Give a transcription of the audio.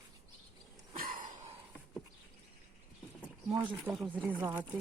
Можете розрізати.